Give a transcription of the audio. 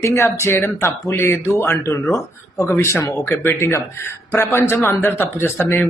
Betting app చేయడం తప్పు లేదు అంటుండ్రు. ఒక విషయం, okay, betting app ప్రపంచంలో అందరు తప్పు చేస్తారు. నేను.